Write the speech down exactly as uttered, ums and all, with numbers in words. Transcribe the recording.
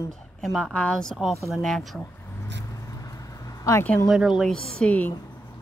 And my eyes off of the natural. I can literally see.